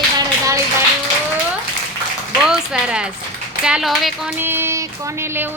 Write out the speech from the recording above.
પાડો, તાળી પાડો. બહુ સરસ. ચાલો, હવે કોને કોને લેવું?